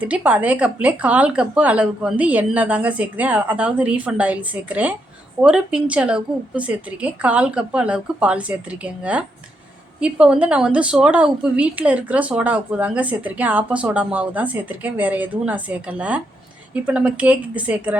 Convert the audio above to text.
இப்போ அதே கப்லேயே 1/4 கப்பு அளவுக்கு வந்து எண்ணெய் தாங்க சேர்க்குறேன். அதாவது ரீஃபண்ட் ஆயில் சேர்க்குறேன். ஒரு பிஞ்ச் அளவுக்கு உப்பு சேர்த்துருக்கேன். 1/4 கப்பு அளவுக்கு பால் சேர்த்துருக்கேங்க. இப்போ வந்து நான் வந்து சோடா உப்பு, வீட்டில் இருக்கிற சோடா உப்பு தாங்க சேர்த்துருக்கேன். ஆப்ப சோடா மாவு தான் சேர்த்துருக்கேன், வேறு எதுவும் நான் சேர்க்கலை. இப்போ நம்ம கேக்குக்கு சேர்க்குற